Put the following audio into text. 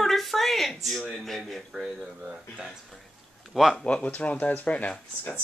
De France. Julian made me afraid of Diet Sprite. What? What's wrong with Diet Sprite now? It's got